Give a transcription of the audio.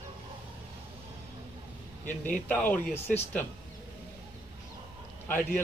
ये नेता और ये सिस्टम।